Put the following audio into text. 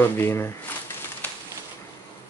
Bine.